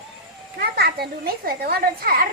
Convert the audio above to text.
หน้าตาจะดูไม่สวยแต่ว่ารสชาติอ